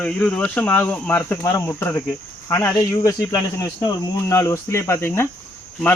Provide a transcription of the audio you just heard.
20 வருஷம் ஆகும் மரத்துக்கு மரம் முட்டுறதுக்கு. ஆனால் அதே யூகசி பிளான்டேஷன் வச்சுன்னா ஒரு 3-4 வருஷத்துலேயே பார்த்தீங்கன்னா மரம்.